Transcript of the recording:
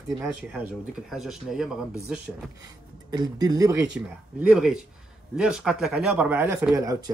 معاه شي حاجة، وديك الحاجة شناهي ما غنبززش عليك، دير اللي بغيتي معاه، اللي بغيتي، اللي رشقات لك عليها ب 4000 ريال عاوتاني.